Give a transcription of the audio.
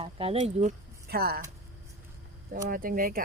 ก็เลยหยุด ค่ะ แต่ว่าจั่งใดก็